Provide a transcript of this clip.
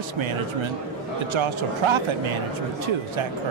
Risk management, it's also profit management too, is that correct?